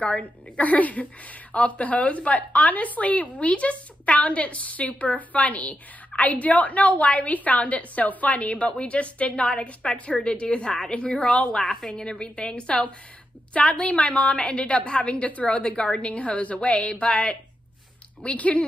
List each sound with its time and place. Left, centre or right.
0.0 s a woman's voice: left